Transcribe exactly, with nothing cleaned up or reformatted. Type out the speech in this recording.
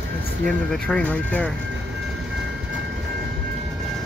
That's the end of the train right there.